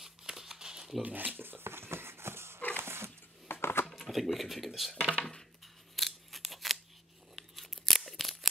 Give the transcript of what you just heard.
Long ass book. I think we can figure this out.